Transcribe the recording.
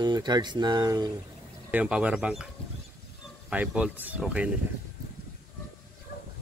Charge ng yung power bank. 5 volts, okay na siya.